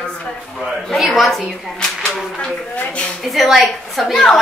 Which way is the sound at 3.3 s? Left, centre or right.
Centre.